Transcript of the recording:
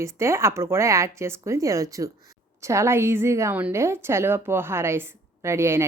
ఇస్తే అప్పుడు కూడా యాడ్ చేసుకుని తినవచ్చు. చాలా ఈజీగా ఉండే చలువ పోహా రైస్ రెడీ అయిన.